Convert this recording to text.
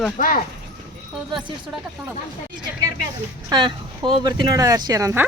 ಹೌದು, ಸೀಟ್ ಸುಡಾಕತ್ ನೋಡು. ಹಾಂ, ಹೋಗಿ ಬರ್ತೀನಿ ನೋಡ ಹರ್ಷಿ ನಾನು. ಹಾಂ.